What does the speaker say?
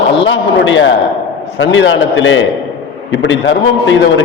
அல்லாஹ்வுடைய சன்னிதானத்திலே இப்படி தர்மம் செய்தவர்கள்.